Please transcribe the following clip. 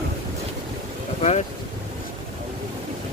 Nafas.